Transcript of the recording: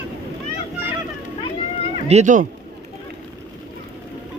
दे दो।